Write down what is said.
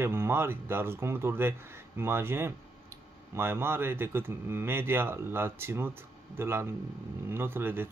Mari, dar zgomotul de imagine mai mare decât media l-a ținut de la notele de.